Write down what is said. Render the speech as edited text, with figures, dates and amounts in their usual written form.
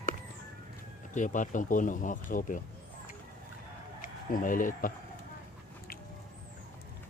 Ito yung patong puno mga kasopi. Oh. Maliliit pa.